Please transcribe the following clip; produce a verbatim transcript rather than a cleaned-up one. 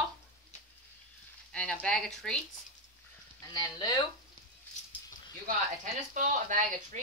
And a bag of treats. And then Lou, you got a tennis ball, a bag of treats.